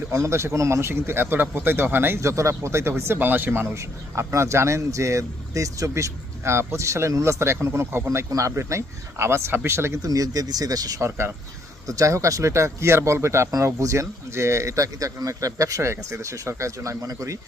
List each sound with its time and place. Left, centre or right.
0.1 s speech: right
2.2 s speech: right
3.8 s speech: right
8.3 s speech: right
10.0 s speech: right
11.9 s speech: right